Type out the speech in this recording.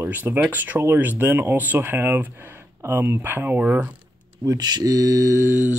The Vex Trollers then also have power, which is